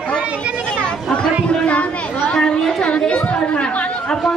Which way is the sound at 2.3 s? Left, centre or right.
Centre.